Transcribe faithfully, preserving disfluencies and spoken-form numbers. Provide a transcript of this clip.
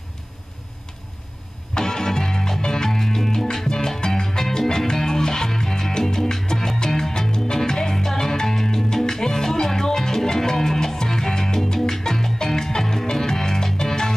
Esta noche es una noche de copas.